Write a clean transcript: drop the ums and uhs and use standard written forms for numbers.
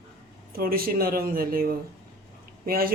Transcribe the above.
थोडीशी नरम झाली बघा. मी अशी.